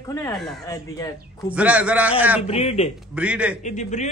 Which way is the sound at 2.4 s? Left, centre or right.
Left.